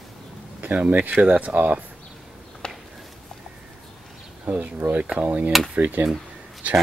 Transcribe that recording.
Can I make sure that's off? That was Roy calling in freaking China.